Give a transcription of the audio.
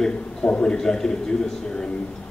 Corporate executive do this here? And